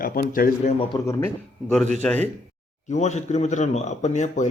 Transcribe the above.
आपण 40 ग्रॅम वापर करणे गरजेचे आहे. किंवा शेतकरी मित्रांनो, आपण या पहिल्या